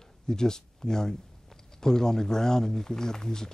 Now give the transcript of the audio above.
You just, put it on the ground and you can use it.